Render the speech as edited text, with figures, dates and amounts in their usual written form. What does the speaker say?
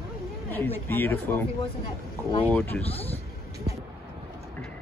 She's beautiful, gorgeous.